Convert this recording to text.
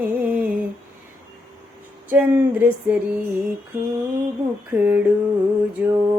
ચંદ્ર સરીખું મુખડું જો.